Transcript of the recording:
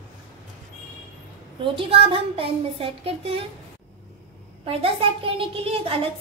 रोटी को अब हम पैन में सेट करते हैं। पर्दा सेट करने के लिए एक अलग।